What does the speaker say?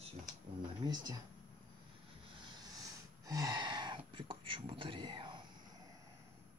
Все, он на месте. Прикручу батарею.